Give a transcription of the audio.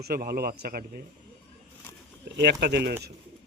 অবশ্যই ভালো বাচ্চা কাটবে। তো এই একটা জেনারেশন।